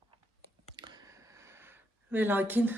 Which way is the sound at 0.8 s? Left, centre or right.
Centre.